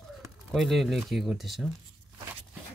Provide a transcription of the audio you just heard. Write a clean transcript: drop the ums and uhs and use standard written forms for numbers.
कहिले लेखिएको थिएछ?